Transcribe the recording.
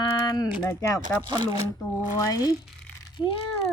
นนะเจ้า กับป้อลุงตวย เนี่ย